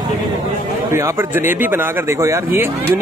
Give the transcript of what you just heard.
तो यहाँ पर जलेबी बनाकर देखो यार, ये।